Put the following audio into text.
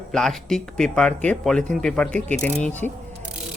Plastic পেপারকে, polythene পেপারকে কেটে নিয়েছি।